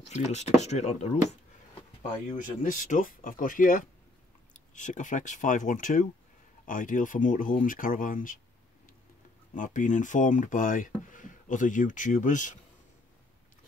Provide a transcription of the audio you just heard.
Hopefully it'll stick straight onto the roof by using this stuff I've got here, Sikaflex 512, ideal for motorhomes, caravans. And I've been informed by other YouTubers.